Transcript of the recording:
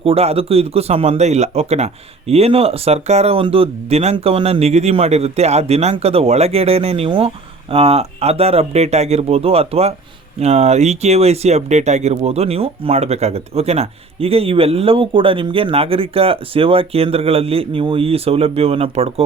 ಕೂಡ ಅದಕ್ಕೂ ಇದಕ್ಕೂ ಸಂಬಂಧ ಇಲ್ಲ, ಓಕೆನಾ? ಏನು ಸರ್ಕಾರ ಒಂದು ದಿನಾಂಕವನ್ನು ನಿಗದಿ ಮಾಡಿರುತ್ತೆ, ಆ ದಿನಾಂಕದ ಒಳಗಡೆನೆ ನೀವು ಆಧಾರ್ ಅಪ್ಡೇಟ್ ಆಗಿರ್ಬೋದು ಅಥವಾ eKYC update ಆಗಿರ್ಬೋದು, ನೀವು ಮಾಡಬೇಕಾಗತ್ತೆ, ಓಕೆನಾ? ಈಗ ಇವೆಲ್ಲವೂ ಕೂಡ ನಿಮಗೆ ನಾಗರಿಕ ಸೇವಾ ಕೇಂದ್ರಗಳಲ್ಲಿ ನೀವು ಈ ಸೌಲಭ್ಯವನ್ನು ಪಡ್ಕೋ.